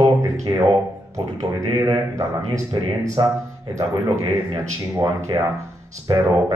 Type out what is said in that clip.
E che ho potuto vedere dalla mia esperienza e da quello che mi accingo anche a, spero,